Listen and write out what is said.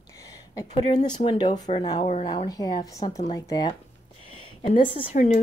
I put her in this window for an hour, an hour and a half, something like that. And this is her new